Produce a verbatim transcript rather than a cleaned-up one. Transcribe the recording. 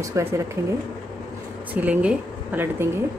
इसको ऐसे रखेंगे, सिलेंगे, पलट देंगे।